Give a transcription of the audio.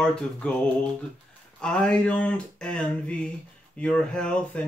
Heart of gold. I don't envy your health and